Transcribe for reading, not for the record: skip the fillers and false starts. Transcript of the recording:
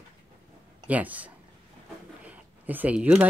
Yes. They say, you like.